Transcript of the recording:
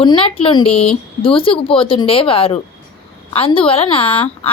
ఉన్నట్లుండి దూసుకుపోతుండేవారు. అందువలన.